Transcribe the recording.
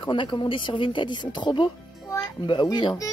Qu'on a commandé sur Vinted, ils sont trop beaux. Ouais. Bah oui, hein.